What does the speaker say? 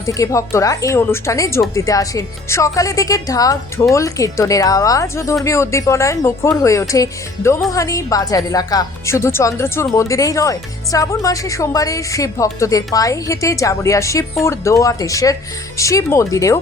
থেকে ভক্তরা এই অনুষ্ঠানে যোগ দিতে আসেন। সকালের দিকে ঢাক ঢোল, কীর্তনের আওয়াজ ও ধর্মীয় উদ্দীপনায় মুখর হয়ে ওঠে দোমোহানি বাজার এলাকা। শুধু চন্দ্রচূড় মন্দিরেই নয়, শ্রাবণ মাসে সোমবারে শিব ভক্তদের পায়ে হেঁটে জামুরিয়া শিবপুর দোয়াতেশ্বর শিব মন্দিরেও